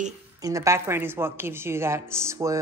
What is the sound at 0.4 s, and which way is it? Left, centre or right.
A woman's voice, centre.